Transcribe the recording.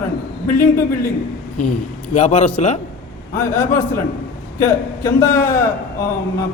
Building to building. వ్యాపారస్తులా? వ్యాపారస్తులండి. కింద.